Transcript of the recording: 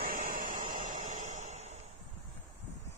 (no speech)